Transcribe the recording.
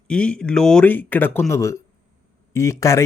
ഈ ലോറി കിടക്കുന്നത് ഈ കര.